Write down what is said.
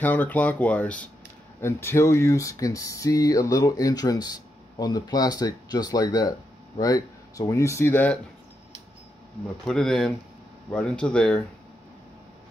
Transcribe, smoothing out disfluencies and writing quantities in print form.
Counterclockwise until you can see a little entrance on the plastic, just like that, right? So when you see that, I'm gonna put it in right into there.